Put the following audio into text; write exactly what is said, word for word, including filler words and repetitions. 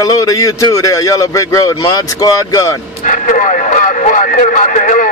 Hello to you too there, Yellow Brick Road, Mod Squad gone. All right, Mod Squad, tell him I said hello.